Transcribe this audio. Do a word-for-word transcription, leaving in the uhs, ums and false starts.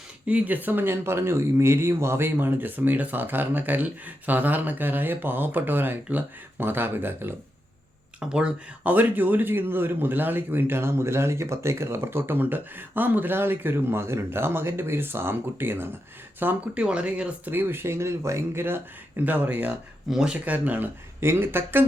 ഈ ജസ്സമ്മ, ഞാൻ പറഞ്ഞു, ഈ മേരിയും വാവയുമാണ് ജസ്സമ്മയുടെ സാധാരണക്കാരിൽ സാധാരണക്കാരായ പാവപ്പെട്ടവരായിട്ടുള്ള മാതാപിതാക്കൾ. അപ്പോൾ അവർ ജോലി ചെയ്യുന്നത് ഒരു മുതലാളിക്ക് വേണ്ടിയിട്ടാണ്. ആ മുതലാളിക്ക് പത്തേക്കർ റബ്ബർ തോട്ടമുണ്ട്. ആ മുതലാളിക്കൊരു മകനുണ്ട്. ആ മകന്റെ പേര് സാംകുട്ടി എന്നാണ്. സാംകുട്ടി വളരെയേറെ സ്ത്രീ വിഷയങ്ങളിൽ ഭയങ്കര, എന്താ പറയുക, മോശക്കാരനാണ്. എങ് തക്കം.